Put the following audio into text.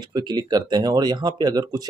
पे क्लिक करते हैं और यहाँ पे अगर कुछ